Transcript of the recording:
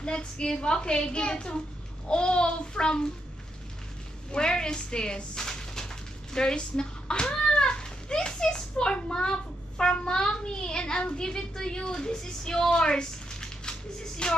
Let's give. Okay, give it to. Oh, from where is this? There is no. Ah, this is for mom, for mommy, and I'll give it to you. This is yours. This is yours.